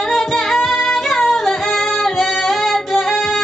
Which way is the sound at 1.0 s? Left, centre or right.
Centre.